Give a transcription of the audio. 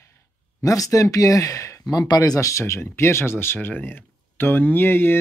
Na wstępie mam parę zastrzeżeń. Pierwsze zastrzeżenie. To nie